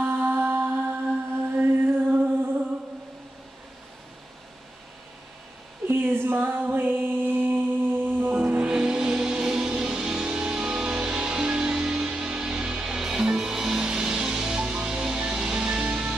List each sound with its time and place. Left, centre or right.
0.0 s mantra: right
1.5 s music: right
5.9 s music: right
8.4 s music: centre